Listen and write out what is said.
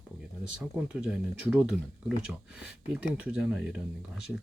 보게. 그래서 상권 투자에는 줄어드는, 그렇죠. 빌딩 투자나 이런 거 하실.